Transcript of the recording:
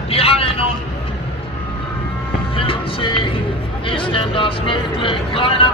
Die 41 ist denn das möglich? Kleiner.